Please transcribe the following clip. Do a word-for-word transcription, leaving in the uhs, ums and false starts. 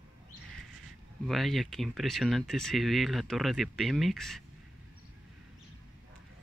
Vaya, qué impresionante se ve la torre de Pemex.